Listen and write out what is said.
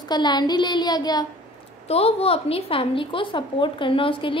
उसका लैंड ही ले लिया गया, तो वो अपनी फैमिली को सपोर्ट करना उसके लिए।